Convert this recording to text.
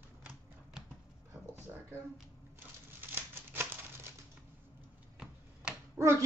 Pavel Zacha. Rookie.